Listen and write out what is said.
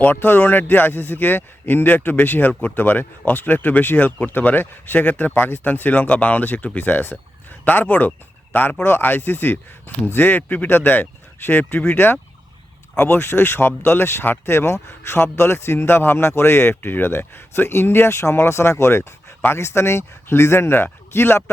অর্থ ডোনেট দিয়ে আইসিসিকে ইন্ডিয়া একটু বেশি হেল্প করতে পারে, অস্ট্রেলিয়া একটু বেশি হেল্প করতে পারে, সেক্ষেত্রে পাকিস্তান, শ্রীলঙ্কা, বাংলাদেশ একটু পিছায় আছে। তারপরেও আইসিসি যে এফটিপিটা দেয়, সেই এফটিপিটা অবশ্যই সব দলের স্বার্থে এবং সব দলের চিন্তা ভাবনা করে এই এফটিপিটা দেয়। সো ইন্ডিয়ার সমালোচনা করে পাকিস্তানি লিজেন্ডরা কী লাভটা?